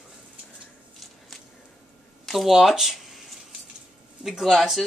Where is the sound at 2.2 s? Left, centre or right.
Centre.